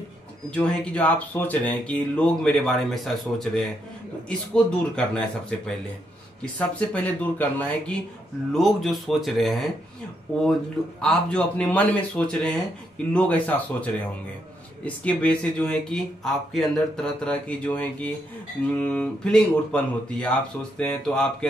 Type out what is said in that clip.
जो है कि जो आप सोच रहे हैं कि लोग मेरे बारे में ऐसा सोच रहे हैं, तो इसको दूर करना है सबसे पहले। कि सबसे पहले दूर करना है कि लोग जो सोच रहे हैं वो आप जो अपने मन में सोच रहे हैं कि लोग ऐसा सोच रहे होंगे, इसके वजह से जो है कि आपके अंदर तरह तरह की जो है कि फीलिंग उत्पन्न होती है। आप सोचते हैं तो आपके